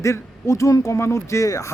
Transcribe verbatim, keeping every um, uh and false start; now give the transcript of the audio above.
এদের ওজন কমানোর যে।